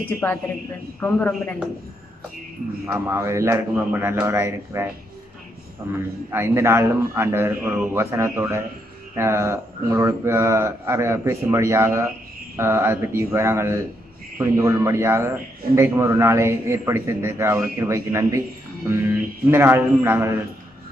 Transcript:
பார்த்துருக்கிறேன். ரொம்ப ரொம்ப நல்லது. ஆமாம், அவர் எல்லாருக்கும் ரொம்ப நல்லவராக இருக்கிறார். இந்த நாளிலும் ஆண்டவர் ஒரு வசனத்தோட உங்களோட பேசும்படியாக, அதை பற்றி நாங்கள் புரிந்து கொள்ளும்படியாக இன்றைக்கும் ஒரு நாளை ஏற்படுத்தி தந்திருக்கிறார். அவர் கிருபைக்கு நன்றி. இந்த நாளிலும் நாங்கள்.